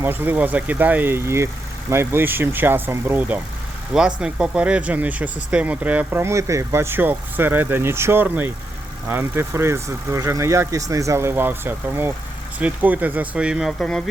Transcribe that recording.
Можливо, закидає її найближчим часом брудом. Власник попереджений, що систему треба промити, бачок всередині чорний, антифриз дуже неякісний заливався, тому слідкуйте за своїми автомобілями.